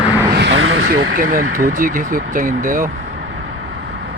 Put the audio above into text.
강릉시 옥계면 도직 해수욕장인데요.